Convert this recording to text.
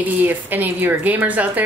Maybe if any of you are gamers out there,